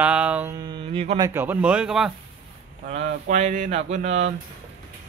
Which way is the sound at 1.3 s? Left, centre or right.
Centre.